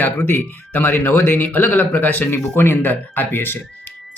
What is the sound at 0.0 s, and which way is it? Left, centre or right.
Speech, left.